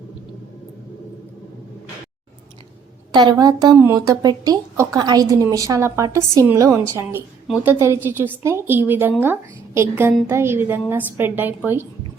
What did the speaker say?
తర్వాత మూత పెట్టి ఒక 5 నిమిషాల పాటు సిమ్లో ఉంచండి. మూత తెరిచి చూస్తే ఈ విధంగా ఎగ్ అంతా ఈ విధంగా స్ప్రెడ్ అయిపోయి.